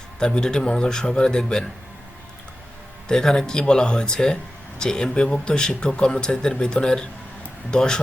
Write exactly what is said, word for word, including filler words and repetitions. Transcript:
তাই ভিডিওটি মনোযোগ সহকারে দেখবেন। তো এখানে কি বলা হয়েছে যে এমপিওভুক্ত শিক্ষক কর্মচারীদের বেতনের দশ।